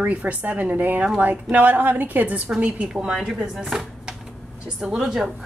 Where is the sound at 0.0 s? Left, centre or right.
Right.